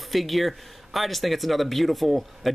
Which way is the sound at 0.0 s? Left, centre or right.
Centre.